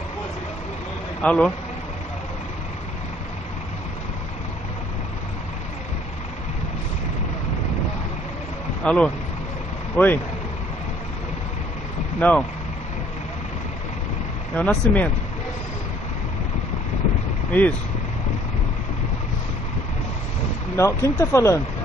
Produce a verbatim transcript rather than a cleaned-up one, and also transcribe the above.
Alô? Alô? Oi? Não. É o Nascimento. Isso. Não, quem que tá falando?